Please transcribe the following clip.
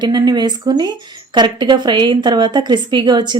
అన్ని వేసుకుని కరెక్ట్గా ఫ్రై అయిన తర్వాత క్రిస్పీగా వచ్చిన.